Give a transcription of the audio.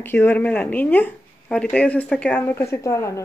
Aquí duerme la niña. Ahorita ya se está quedando casi toda la noche.